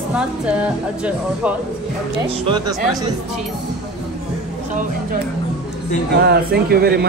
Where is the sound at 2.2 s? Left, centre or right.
Centre.